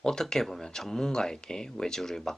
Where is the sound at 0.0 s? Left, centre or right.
Centre.